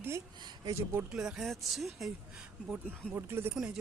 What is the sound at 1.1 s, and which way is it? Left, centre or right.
Speech, centre.